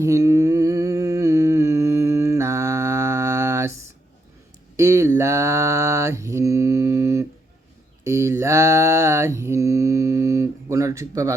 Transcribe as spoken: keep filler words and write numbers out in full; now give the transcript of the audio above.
নাস, ইলাহিন, ইলাহিন, কোনটা ঠিকভাবে।